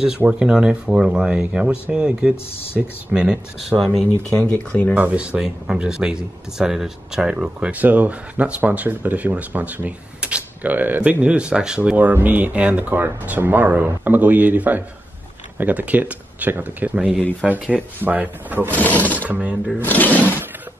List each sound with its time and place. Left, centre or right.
0.3 s speech: centre
4.4 s speech: centre
4.9 s speech: centre
7.3 s speech: right
18.7 s speech: left
19.2 s speech: right
19.8 s speech: left